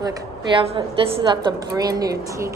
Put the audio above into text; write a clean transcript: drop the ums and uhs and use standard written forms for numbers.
Look, we have this is at the brand new TK.